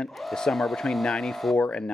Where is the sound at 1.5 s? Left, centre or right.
Left.